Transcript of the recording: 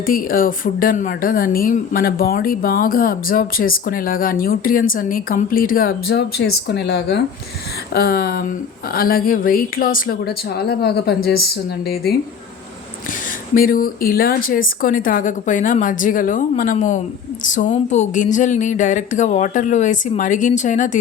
Food అనమాట. దాన్ని మన బాడీ బాగా అబ్జార్బ్ చేసుకునేలాగా, న్యూట్రియంట్స్ అన్నీ కంప్లీట్గా అబ్జార్బ్ చేసుకునేలాగా, అలాగే వెయిట్ లాస్లో కూడా చాలా బాగా పనిచేస్తుందండి ఇది. మీరు ఇలా చేసుకొని తాగకపోయినా మజ్జిగలో మనము సోంపు గింజల్ని డైరెక్ట్గా వాటర్లో వేసి మరిగించైనా.